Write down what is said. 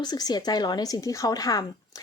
รู้สึกเสียใจหรอในสิ่งที่เขาทำ